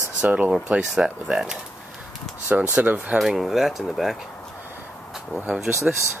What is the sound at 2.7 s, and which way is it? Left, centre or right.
Speech, right.